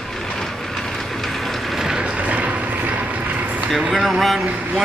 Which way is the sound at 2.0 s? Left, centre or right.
Right.